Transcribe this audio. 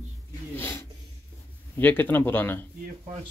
ये कितना पुराना है? ये 5।